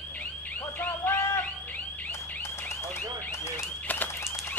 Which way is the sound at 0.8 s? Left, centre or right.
Left.